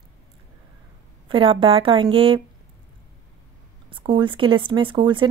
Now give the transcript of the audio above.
फिर आप बैक आएंगे स्कूल्स की लिस्ट में, स्कूल्स इन।